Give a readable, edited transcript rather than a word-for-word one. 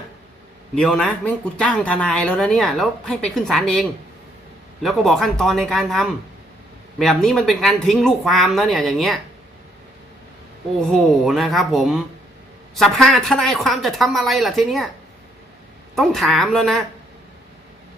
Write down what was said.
เดี๋ยวนะแม่งกูจ้างทนายแล้วนะเนี่ย แล้วให้ไปขึ้นศาลเอง แล้วก็บอกขั้นตอนในการทำ แบบนี้มันเป็นการทิ้งลูกความนะเนี่ยอย่างเงี้ย โอ้โหนะครับผม สภาทนายความจะทำอะไรล่ะทีเนี้ย ต้องถามแล้วนะ